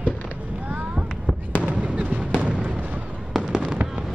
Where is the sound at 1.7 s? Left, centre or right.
Right.